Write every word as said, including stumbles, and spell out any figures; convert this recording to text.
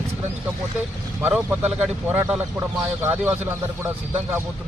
పరిష్కరించకపోతే మరో పద్దలగడి పోరాటాలకు కూడా మా యొక్క ఆదివాసులందరూ కూడా సిద్ధం కాబోతున్నారు.